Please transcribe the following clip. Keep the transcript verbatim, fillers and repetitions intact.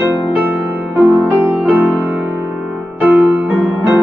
(no speech)